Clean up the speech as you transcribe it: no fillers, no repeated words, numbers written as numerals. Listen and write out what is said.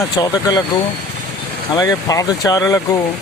చోదకులకు అలాగే పాదచారులకు.